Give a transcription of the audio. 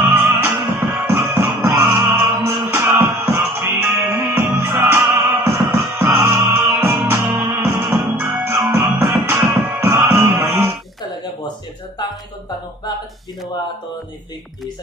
Yun talaga, Boss James. Ang tangi kong tanong, bakit ginawa to ni Flip G sa